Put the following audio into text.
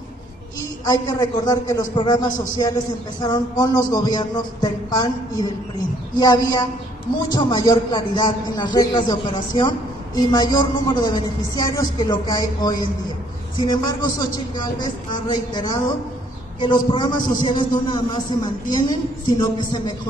Y hay que recordar que los programas sociales empezaron con los gobiernos del PAN y del PRI y había mucho mayor claridad en las reglas de operación y mayor número de beneficiarios que lo que hay hoy en día. Sin embargo, Xóchitl Gálvez ha reiterado que los programas sociales no nada más se mantienen, sino que se mejoran.